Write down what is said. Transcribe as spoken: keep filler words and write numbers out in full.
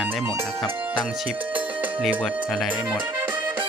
านได้หมดนะครับ ตั้ง shift reverse อะไรได้หมด